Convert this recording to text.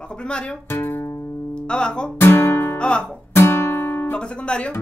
Bajo primario, abajo, abajo, bajo secundario.